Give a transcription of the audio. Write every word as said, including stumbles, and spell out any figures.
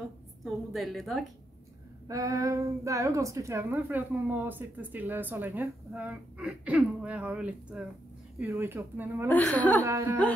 Stå modell i dag? Det er jo ganske krevende, fordi at man må sitte stille så lenge. Og jeg har jo litt uro i kroppen innimellom, så det er.